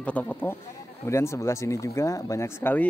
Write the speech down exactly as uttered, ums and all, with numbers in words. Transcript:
Foto-foto. Kemudian sebelah sini juga banyak sekali.